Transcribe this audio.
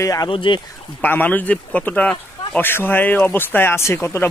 আরো যে মানুষ যে কতটা অসহায় অবস্থায় আছে, কতটা।